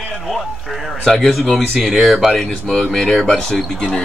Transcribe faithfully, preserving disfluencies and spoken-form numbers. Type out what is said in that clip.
So I guess we're gonna be seeing everybody in this mug, man. Everybody should be getting their